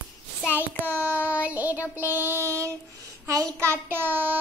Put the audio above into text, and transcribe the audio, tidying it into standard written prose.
Cycle, aeroplane, helicopter.